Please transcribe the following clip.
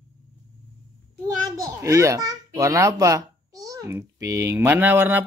Iya, warna apa? Pink. Pink. Mana warna